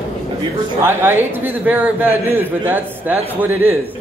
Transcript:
I hate to be the bearer of bad news, but that's what it is.